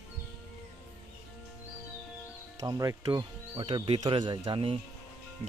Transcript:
তো আমরা একটু ওটার ভিতরে যাই, জানি।